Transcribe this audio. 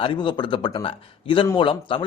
அறிமுகப்படுத்தப்பட்டன. இதன் மூலம் தமிழ்.